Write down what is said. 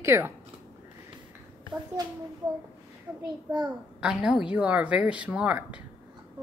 Girl. I know you are very smart.